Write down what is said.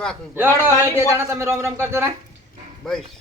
રાખવી પડે. લ્યો હેડો, હવે બે જણા તમે રોમ રોમ કરજો ને. બસ.